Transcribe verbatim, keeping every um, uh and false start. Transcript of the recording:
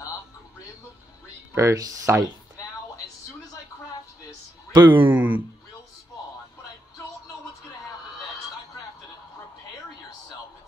Grim Reaper Scythe. Now, as soon as I craft this, Boom. Will spawn, but I don't know what's gonna happen next. I crafted it. Prepare yourself.